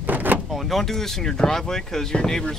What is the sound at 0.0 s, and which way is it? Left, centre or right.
Door, right.